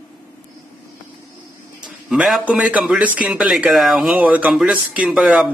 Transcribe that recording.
मैं आपको मेरे कंप्यूटर स्क्रीन पर लेकर आया हूं और कंप्यूटर स्क्रीन पर आप